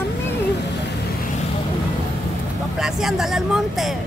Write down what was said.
Complaciéndole al monte.